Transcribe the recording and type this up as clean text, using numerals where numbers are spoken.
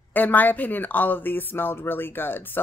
In my opinion, all of these smelled really good. So